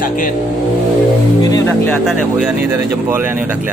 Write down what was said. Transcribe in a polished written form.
Sakit. Ini udah kelihatan ya Bu ya, nih dari jempolnya ini udah kelihatan.